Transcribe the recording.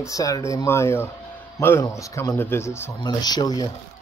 Saturday, my mother-in-law is coming to visit, so I'm going to show you.